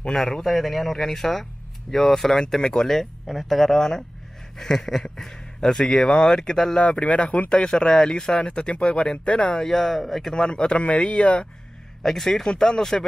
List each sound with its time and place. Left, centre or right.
0.1 s speech: centre
2.3 s speech: centre
2.9 s speech: centre
6.8 s speech: left
8.4 s speech: left; by 10.5 s centre
10.5 s speech: left
12.0 s speech: centre